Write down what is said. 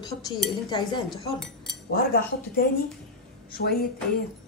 تحطي اللي انت عايزاه، انت حره. وهرجع أحط تاني شوية إيه.